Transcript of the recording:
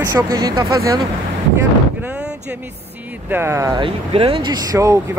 Show que a gente tá fazendo, que é do grande Emicida, e grande show que vai.